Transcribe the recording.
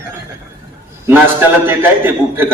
नाश्त्याला ते काय ते बुफे.